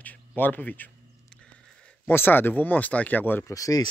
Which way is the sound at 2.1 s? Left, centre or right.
Left.